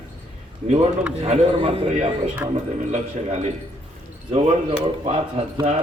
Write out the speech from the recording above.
निवडणूक झाल्यावर मात्र या प्रश्नामध्ये मी लक्ष घालेल. जवळजवळ 5,000.